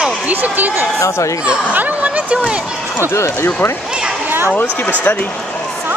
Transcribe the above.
You should do this. No, sorry, you can do it. I don't want to do it. I'll do it. Are you recording? Yeah. I always keep it steady.